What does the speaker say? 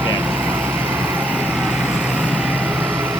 แดง